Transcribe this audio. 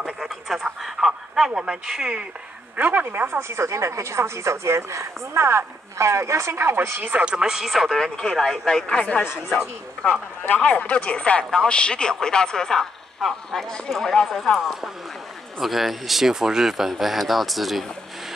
那个停车场。好，那我们去，如果你们要上洗手间的，可以去上洗手间。那要先看我洗手怎么洗手的人，你可以来看一下洗手。好，然后我们就解散，然后10点回到车上。好，来10点回到车上哦。 OK，幸福日本北海道之旅。